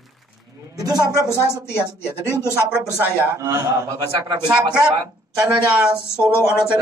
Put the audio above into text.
Itu subscriber saya setia setia. Jadi untuk subscriber saya, Bapak subscribe channelnya Solo Ono Channel.